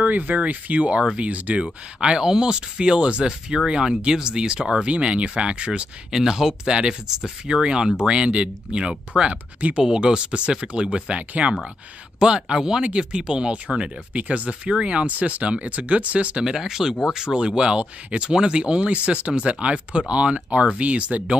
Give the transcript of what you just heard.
Very, very few RVs do. I almost feel as if Furrion gives these to RV manufacturers in the hope that if it's the Furrion branded, you know, prep, people will go specifically with that camera. But I want to give people an alternative because the Furrion system, it's a good system. It actually works really well. It's one of the only systems that I've put on RVs that don't